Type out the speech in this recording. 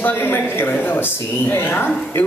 Mas como é que era? Então assim. Eu